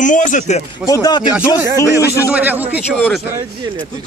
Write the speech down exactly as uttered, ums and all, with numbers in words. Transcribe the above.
Можете подати до Ні, а що ви, ви, ви що суду. думаєте, я глухий, що ви говорите?